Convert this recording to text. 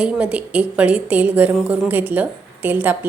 मध्ये एक पळी तेल गरम करून घेतलं. तेल तापलं.